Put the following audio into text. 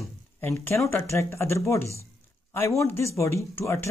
and cannot attract other bodies. I want this body to attract.